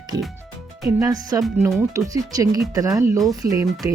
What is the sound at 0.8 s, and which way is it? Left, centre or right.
Speech, centre.